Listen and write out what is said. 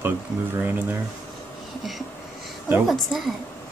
Bug move around in there? Oh, what's that?